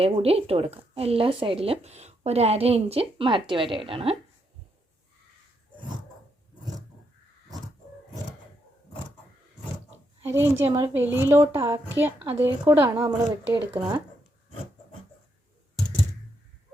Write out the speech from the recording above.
കൂടി ഇട്ട് കൊടുക്കാം. എല്ലാ സൈഡിലും ഒരു അര ഇഞ്ച് മാറ്റി വരെ ഇടണം. അര ഇഞ്ച് നമ്മൾ വെളിയിലോട്ടാക്കി അതേ കൂടാണ് നമ്മൾ വെട്ടിയെടുക്കുന്നത്.